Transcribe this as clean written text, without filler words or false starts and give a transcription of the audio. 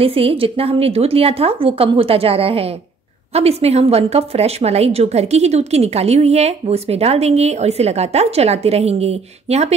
से जितना हमने दूध लिया था वो कम होता जा रहा है। अब इसमें हम 1 कप फ्रेश मलाई जो घर की ही दूध की निकाली हुई है वो इसमें डाल देंगे और इसे लगातार चलाते रहेंगे। यहाँ पे।